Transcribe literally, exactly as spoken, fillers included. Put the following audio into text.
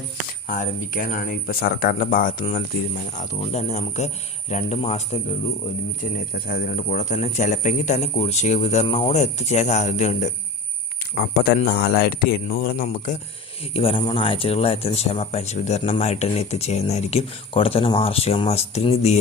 ആരംഭിക്കാനാണ് ഇപ്പോൾ സർക്കാരിന്റെ ഭാഗത്തു നിന്നുള്ള തീരുമാനം. അതുകൊണ്ട് തന്നെ നമുക്ക് രണ്ട് മാസത്തെ ഗഡു ഒരുമിച്ച് തന്നെ എത്താൻ സാധ്യതയുണ്ട്. കൂടെ തന്നെ ചിലപ്പെങ്കിൽ തന്നെ കുടിശ്ശിക വിതരണമോടെ എത്തിച്ചേരാൻ സാധ്യതയുണ്ട്. അപ്പോൾ തന്നെ നാലായിരത്തി എണ്ണൂറ് നമുക്ക് ഈ വരാൻ പോണ ആഴ്ചകളിൽ എത്തുന്ന ക്ഷേമ പെൻഷൻ വിതരണമായിട്ട് തന്നെ എത്തിച്ചേരുന്നതായിരിക്കും. കൂടെ തന്നെ വാർഷിക മസ്റ്ററിങ്.